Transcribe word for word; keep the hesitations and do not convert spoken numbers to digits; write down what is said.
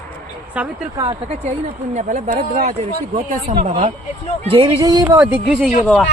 సవితృకార్తక చైన పుణ్యబల భరద్వాజ ఋషి గోత్ర సంభవ జయ విజయీ భవ దిగ్విజయీ భవ.